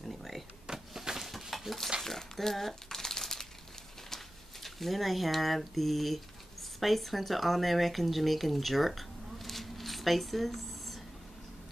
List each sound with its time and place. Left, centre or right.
0.0 s power windows: centre
0.9 s a sound: centre
1.5 s stir: centre
2.0 s a sound: centre
2.9 s crumpling: centre
4.6 s speech: centre